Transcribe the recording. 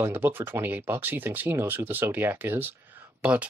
The book for 28 bucks. He thinks he knows who the Zodiac is, but